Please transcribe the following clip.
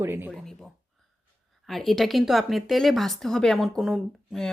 করে নিব। আর এটা কিন্তু আপনি তেলে ভাজতে হবে এমন কোনো